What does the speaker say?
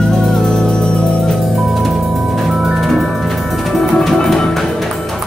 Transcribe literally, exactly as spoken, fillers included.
(no speech)